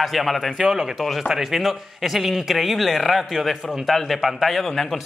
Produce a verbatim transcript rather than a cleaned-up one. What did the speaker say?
Llama la atención, lo que todos estaréis viendo, es el increíble ratio de frontal de pantalla, donde han conseguido